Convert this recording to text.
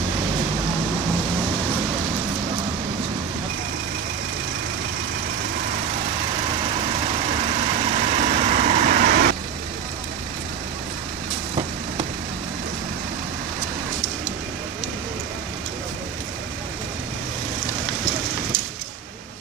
(no speech)